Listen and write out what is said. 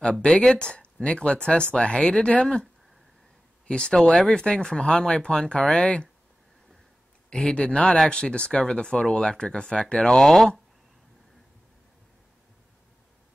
A bigot? Nikola Tesla hated him? He stole everything from Henri Poincaré. He did not actually discover the photoelectric effect at all.